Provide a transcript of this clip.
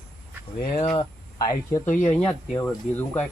હવે આવશે તો એ અહીંયા જ તે, હવે બીજું કાંઈ.